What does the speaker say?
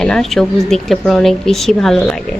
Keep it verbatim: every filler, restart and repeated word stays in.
না, সবুজ দেখলে পরে অনেক বেশি ভালো লাগে।